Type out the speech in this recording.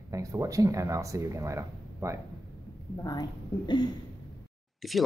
Thanks for watching, and I'll see you again later. Bye. Bye. If you